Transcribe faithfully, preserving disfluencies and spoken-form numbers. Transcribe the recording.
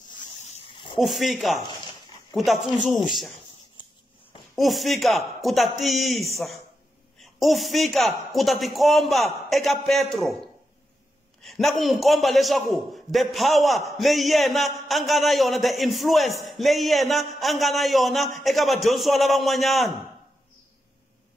U fika ku ta tsundzuxa, u fika ku ta tiyisa, u fika ku ta tikomba eka Petro na ku n'wi komba leswaku the power leyi yena a nga na yona, the influence leyi yena a nga na yona eka vadyondzisiwa lavan'wanyana.